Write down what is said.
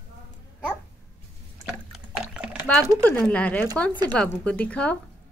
बाबू को नहला रहे हो? कौन से बाबू को दिखाओ।